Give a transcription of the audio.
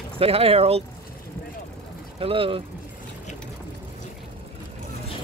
Say hi, Harold. Hello.